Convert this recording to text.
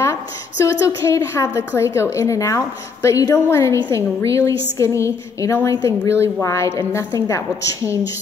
So it's okay to have the clay go in and out, but you don't want anything really skinny, you don't want anything really wide, and nothing that will change